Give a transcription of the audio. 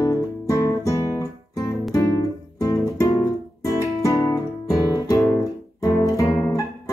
(no speech)